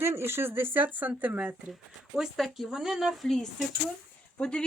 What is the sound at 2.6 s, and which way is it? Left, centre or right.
Speech, centre.